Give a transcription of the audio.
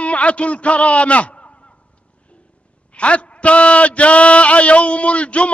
الكرامة، حتى جاء يوم الجمعة.